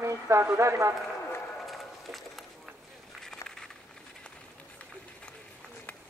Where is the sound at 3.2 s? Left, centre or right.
Centre.